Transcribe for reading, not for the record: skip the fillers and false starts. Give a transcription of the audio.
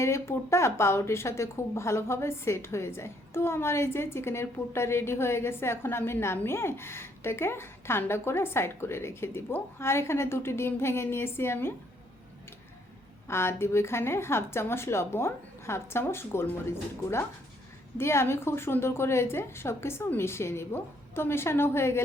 এই পুরটা পাউরুটির সাথে খুব ভালোভাবে সেট হয়ে যায়। তো আমার এই যে চিকেনের পুরটা রেডি হয়ে গেছে। এখন আমি নামিয়ে এটাকে ঠান্ডা করে সাইড করে রেখে দিব। আর এখানে দুটি ডিম ভেঙে নিয়েছি আমি। আর দিব এখানে হাফ চামচ লবণ, হাফ চামচ গোলমরিচের গুঁড়া দিয়ে আমি খুব সুন্দর করে এই যে সব কিছু মিশিয়ে নিব। তো মেশানো হয়ে গেলে।